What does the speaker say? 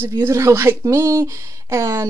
Of you that are like me and